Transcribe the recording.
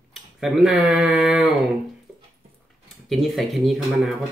ใส่มะนาว เจนนี่ใส่แค่นี้ค่ะมะนาวเพราะ